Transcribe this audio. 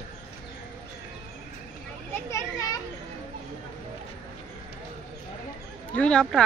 ജൂൻ ആ.